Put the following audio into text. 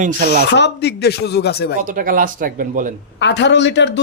ইনশাল্লাহ আছে। সব দিক দিয়ে সুযোগ আছে ভাই। কত টাকা লাস্ট রাখবেন বলেন? 18 লিটার।